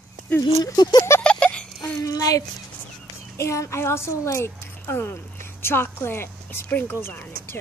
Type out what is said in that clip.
And I also like chocolate sprinkles on it too.